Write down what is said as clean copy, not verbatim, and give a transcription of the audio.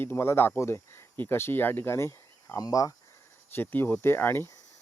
तुम्हाला दाखवतोय की कशी या ठिकाणी आंबा शेती होते आणि.